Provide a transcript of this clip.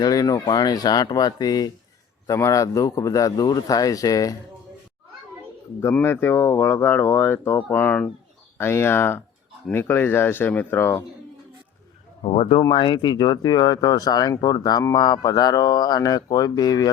વીજળીનું પાણી છાંટવાથી તમારા દુઃખ બધા દૂર થાય છે. ગમે તેવો વળગાડ હોય તો પણ અહીંયા નીકળી જાય છે મિત્રો. વધુ માહિતી જોતી હોય તો સાળંગપુર ધામમાં પધારો અને કોઈ બી.